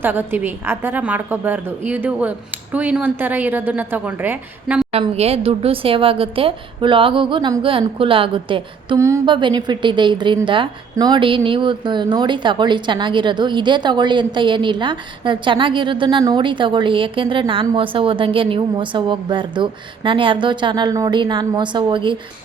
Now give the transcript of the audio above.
ತಗೋತೀವಿ. ಆ ಥರ ಮಾಡ್ಕೋಬಾರ್ದು. ಇದು 2 ಇನ್ 1 ಥರ ಇರೋದನ್ನು ತಗೊಂಡ್ರೆ ನಮಗೆ ದುಡ್ಡು ಸೇವ್ ಆಗುತ್ತೆ, ವ್ಲಾಗಿಗೂ ನಮಗೂ ಅನುಕೂಲ ಆಗುತ್ತೆ. ತುಂಬ ಬೆನಿಫಿಟ್ ಇದೆ ಇದರಿಂದ. ನೋಡಿ, ನೀವು ನೋಡಿ ತಗೊಳ್ಳಿ ಚೆನ್ನಾಗಿರೋದು. ಇದೇ ತಗೊಳ್ಳಿ ಅಂತ ಏನಿಲ್ಲ, ಚೆನ್ನಾಗಿರೋದನ್ನು ನೋಡಿ ತಗೊಳ್ಳಿ. ಏಕೆಂದರೆ ನಾನು ಮೋಸ ಹೋದಂಗೆ ನೀವು ಮೋಸ ಹೋಗಬಾರ್ದು. ನಾನು ಯಾರ್ದೋ ಚಾನಲ್ ನೋಡಿ ನಾನು ಮೋಸ ಹೋಗಿ.